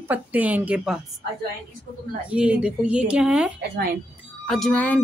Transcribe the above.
पत्ते हैं इनके पास। अजवाइन, इसको तुम ये देखो, ये क्या है? अजवाइन। अजवाइन।